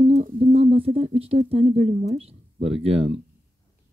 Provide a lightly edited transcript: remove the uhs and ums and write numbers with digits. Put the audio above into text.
Bundan bahseden 3-4 tane bölüm var. But again,